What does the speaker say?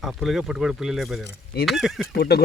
ఆ పులిగా పుట్టుబడి పులి లేకపోతే. ఇది పుట్ట.